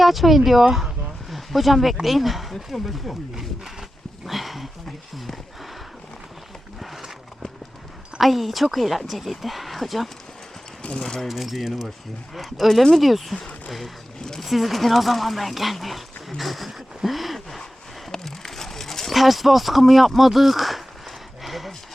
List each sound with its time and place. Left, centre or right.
0.0 s speech: centre
4.3 s a sound: centre
5.1 s speech: centre
6.7 s a sound: centre
8.2 s speech: centre
10.8 s speech: left
11.3 s speech: centre
14.2 s speech: centre
14.4 s speech: centre
18.1 s a sound: centre